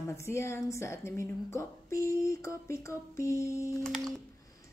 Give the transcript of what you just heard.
Selamat siang, saatnya minum kopi, kopi, kopi.